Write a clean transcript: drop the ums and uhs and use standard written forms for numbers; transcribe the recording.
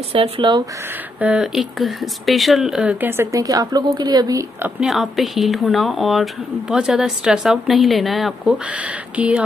Self love एक special कह सकते हैं कि आप लोगों के लिए अभी अपने आप पे हील होना और बहुत ज़्यादा स्ट्रेस आउट नहीं लेना है आपको कि।